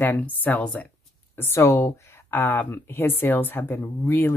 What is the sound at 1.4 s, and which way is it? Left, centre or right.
Speech, left.